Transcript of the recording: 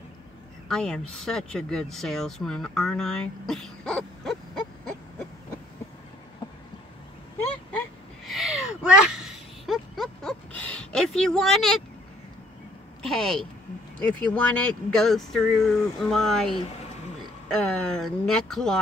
I am such a good salesman, aren't I? Well, if you want it, hey, if you want it, go through my